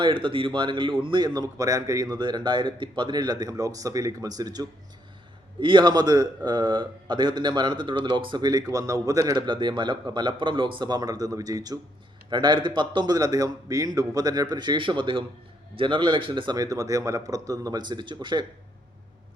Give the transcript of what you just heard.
എടുത്ത തീരുമാനങ്ങളിൽ ഒന്ന് എന്ന് നമുക്ക് പറയാൻ കഴിയുന്നത് 2017 അദ്ദേഹം ലോക്സഭയിലേക്ക് മത്സരിച്ചു. ഇ അഹമ്മദ് അദ്ദേഹത്തിന്റെ മരണത്തെ തുടർന്ന് ലോക്സഭയിലേക്ക് വന്ന ഉപതെരഞ്ഞെടുപ്പിൽ അദ്ദേഹം മലപ്പുറം ലോക്സഭാ മണ്ഡലത്തിൽ നിന്ന് വിജയിച്ചു. 2019 അദ്ദേഹം വീണ്ടും ഉപതെരഞ്ഞെടുപ്പിന് ശേഷം അദ്ദേഹം ജനറൽ ഇലക്ഷന്റെ സമയത്തും അദ്ദേഹം മലപ്പുറത്ത് നിന്ന് മത്സരിച്ചു. പക്ഷേ